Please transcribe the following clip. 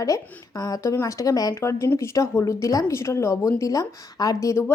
তো আমি মাছটাকে ম্যারিনেট করার জন্য কিছুটা হলুদ দিলাম, কিছুটা লবণ দিলাম, আর দিয়ে দেবো।